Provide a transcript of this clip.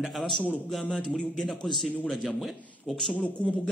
Abasobola okugamba nti muli kugenda kukozesa emiwula gyammwe okusobola okukuuma.